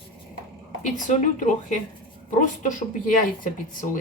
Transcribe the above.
Підсолю трохи, просто щоб яйця підсолити.